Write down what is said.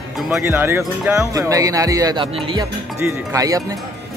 जुम्मा की नारी का सुन के आया हूँ। जुम्मा की नारी आपने ली आपने? जी जी। खाई आपने?